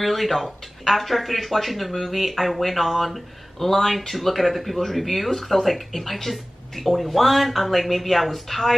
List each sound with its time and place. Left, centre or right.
0.0 s speech: centre